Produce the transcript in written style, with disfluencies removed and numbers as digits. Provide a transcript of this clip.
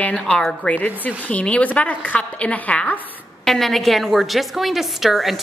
In our grated zucchini, it was about a cup and a half. And then again, we're just going to stir until